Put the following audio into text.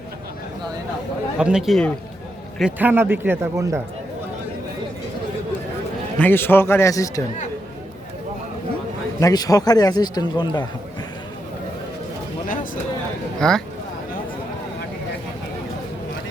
আপনি কি ক্রেতা না বিক্রেতা কোনটা? নাকি সহকারী অ্যাসিস্ট্যান্ট? নাকি সহকারী অ্যাসিস্ট্যান্ট কোনটা? মনে আছে। হ্যাঁ।